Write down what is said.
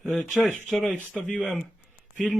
Cześć, wczoraj wstawiłem film.